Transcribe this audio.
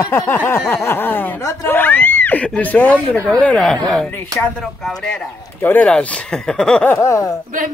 El otro. Lisandro Cabrera. Lisandro Cabrera. Cabreras.